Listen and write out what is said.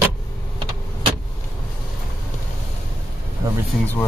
Everything's working.